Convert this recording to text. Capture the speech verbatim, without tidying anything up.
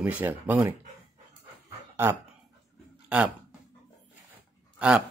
Michelle, bangun nih. Up. Up. Up.